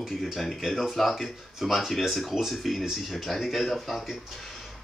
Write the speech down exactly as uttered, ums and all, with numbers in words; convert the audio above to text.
Gegen eine kleine Geldauflage. Für manche wäre es eine große, für ihn sicher eine kleine Geldauflage.